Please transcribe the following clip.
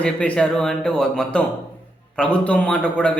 చెప్పేశారు అంటే మొత్తం ప్రభుత్వం మాట కూడా.